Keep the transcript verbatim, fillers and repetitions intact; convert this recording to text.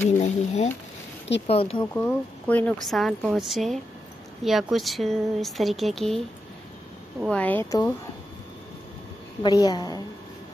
भी नहीं है कि पौधों को कोई नुकसान पहुंचे या कुछ इस तरीके की वो आए तो बढ़िया है।